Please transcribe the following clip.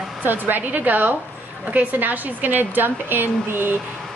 So it's ready to go. Okay, so now she's gonna dump in the